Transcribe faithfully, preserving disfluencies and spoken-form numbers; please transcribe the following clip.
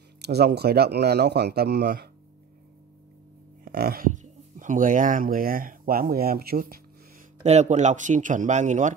Dòng khởi động là nó khoảng tầm à, mười A, mười A, quá mười A một chút. Đây là cuộn lọc xin chuẩn ba nghìn oát.